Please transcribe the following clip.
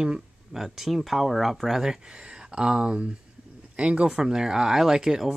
Team power up rather, and go from there. I like it.